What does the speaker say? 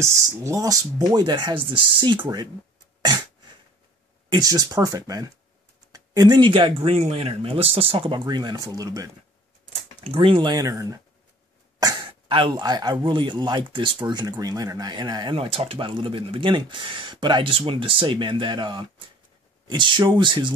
This lost boy that has the secret. It's just perfect, man. And then you got Green Lantern, man. Let's talk about Green Lantern for a little bit. Green Lantern, I really like this version of Green Lantern. And I know I talked about it a little bit in the beginning, but I just wanted to say, man, that it shows his